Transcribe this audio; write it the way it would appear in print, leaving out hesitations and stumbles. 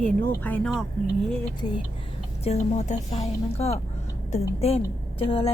เห็นโลกภายนอกอย่างนี้ FC เจอมอเตอร์ไซค์มันก็ตื่นเต้น เจออะไร